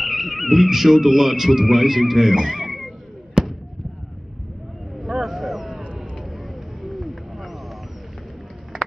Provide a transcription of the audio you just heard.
Bleep Show Deluxe with Rising Tail. Perfect.